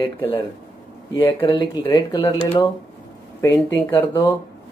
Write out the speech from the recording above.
Red colour, ये acrylic red colour ले लो, painting कर दो।